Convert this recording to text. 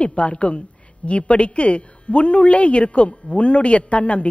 பார்க்கும். இப்படிக்கு உன்னுள்ளே இருக்கும் உன்னுடைய தன்னம்பிக்கை.